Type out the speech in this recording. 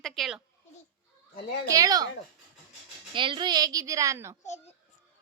ಅಂತ ಕೇಳು. ಕೇಳು. ಎಲ್ರು ಹೇಗಿದ್ದೀರಾ ಅನ್ನು.